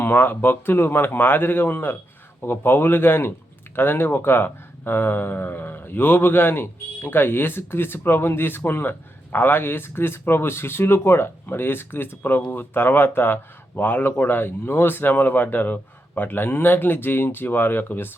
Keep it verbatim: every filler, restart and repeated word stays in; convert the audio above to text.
మా భక్తులు మనకు మాదిరిగా ఉన్నారు. ఒక పౌలు కానీ కదండి, ఒక యోబు కానీ, ఇంకా యేసుక్రీస్తు ప్రభుని తీసుకున్న, అలాగే యేసుక్రీస్తు ప్రభు శిష్యులు కూడా, మరి యేసుక్రీస్తు ప్రభు తర్వాత వాళ్ళు కూడా ఎన్నో శ్రమలు పడ్డారు. వాటిలన్నిటిని జయించి వారి యొక్క విశ్వ.